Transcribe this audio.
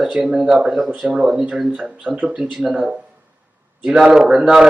చైర్మన్గా ప్రజలకు సేవలు అందించడం సంతృప్తించిందన్నారు. జిల్లాలో గ్రంథాలయ.